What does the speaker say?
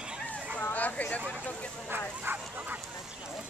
All right, I'm gonna go get the.